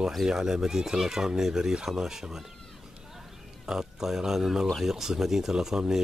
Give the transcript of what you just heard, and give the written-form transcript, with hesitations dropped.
المروحي على مدينة اللطامنة بريف حماة الشمالي. الطيران المروحي يقصف مدينة اللطامنة.